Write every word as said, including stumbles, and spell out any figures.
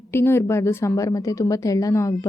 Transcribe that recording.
ಗಟ್ಟಿನೂ ಇರಬಾರ್ದು ಸಾಂಬಾರು, ಮತ್ತು ತುಂಬ ತೆಳ್ಳನೂ ಆಗಬಾರ್ದು.